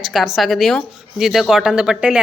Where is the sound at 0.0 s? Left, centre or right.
Centre.